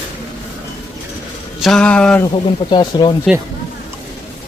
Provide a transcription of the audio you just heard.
4:49 run છે.